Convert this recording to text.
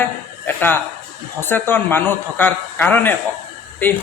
এটা সচেতন মানুহ থকাৰ কাৰণে এই।